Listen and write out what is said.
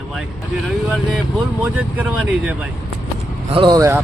ભાઈ, આજે રવિવાર છે, ફૂલ મોજ જ કરવાની છે ભાઈ. હાલો હવે.